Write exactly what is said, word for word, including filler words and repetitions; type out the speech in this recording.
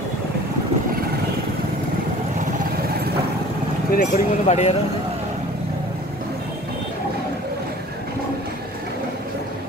ସେ ରେକର୍ଡ଼ିଂ ବାଡ଼ିଆର।